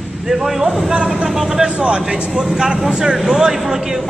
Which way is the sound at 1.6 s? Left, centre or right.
Right.